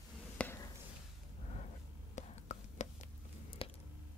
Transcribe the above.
Так вот.